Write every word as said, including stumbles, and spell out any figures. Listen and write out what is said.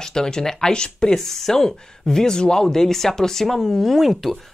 Bastante, né? A expressão visual dele se aproxima muito.